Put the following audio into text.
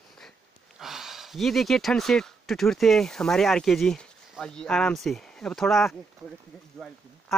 ये देखिए ठंड से ठिठुरते हमारे RK जी आराम से। अब थोड़ा।